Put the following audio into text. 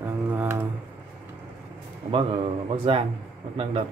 Bác ở Bắc Giang, bác đang đặt.